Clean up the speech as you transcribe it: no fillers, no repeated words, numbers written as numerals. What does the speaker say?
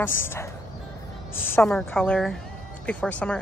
Last summer color before summer